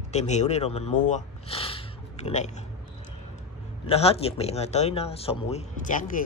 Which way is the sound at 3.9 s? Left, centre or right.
Centre.